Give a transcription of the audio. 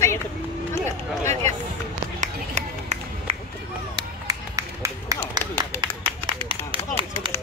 Yes.